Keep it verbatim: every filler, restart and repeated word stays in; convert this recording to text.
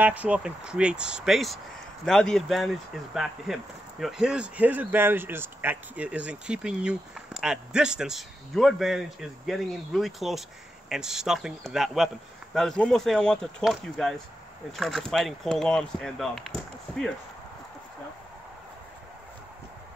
Backs off and creates space. Now the advantage is back to him. You know, his, his advantage is, at, is in keeping you at distance. Your advantage is getting in really close and stuffing that weapon. Now, there's one more thing I want to talk to you guys in terms of fighting pole arms and, um, spears. Put this down.